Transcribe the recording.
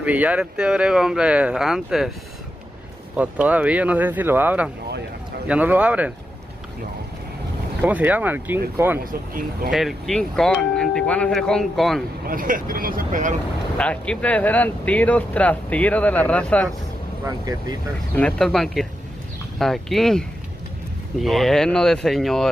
Billar este Obrego, hombre, antes. O todavía, no sé si lo abran. No, ya. Ya no lo abren. No. ¿Cómo se llama? El King Kong. King Kong. El King Kong. En Tijuana es el Hong Kong. No se pegaron. Aquí, plebes, eran tiros tras tiros de la raza. Estas banquetitas. En estas banquetas. Aquí, lleno de señores.